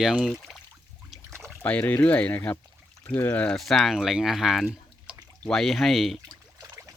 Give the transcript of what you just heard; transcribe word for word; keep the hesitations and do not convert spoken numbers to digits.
ลี้ยง ไปเรื่อยๆนะครับ เพื่อสร้างแหล่งอาหาร ไว้ให้